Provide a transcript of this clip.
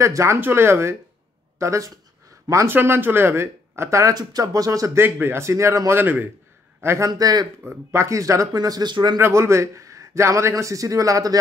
যান চলে যাবে, তাদের মান সম্মান চলে যাবে, আর তারা চুপচাপ বসে বসে দেখবে আর সিনিয়ররা মজা নেবে। আর এখান থেকে বাকি যাদবপুর ইউনিভার্সিটির স্টুডেন্টরা বলবে যে আমাদের এখানে সিসিটিভি লাগাতে দেওয়া।